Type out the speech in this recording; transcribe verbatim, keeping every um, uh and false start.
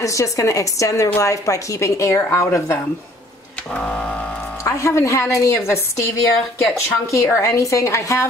It's just gonna extend their life by keeping air out of them. I haven't had any of the stevia get chunky or anything. I have.